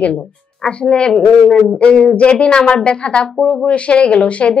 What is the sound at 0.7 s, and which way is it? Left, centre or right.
Speech, left.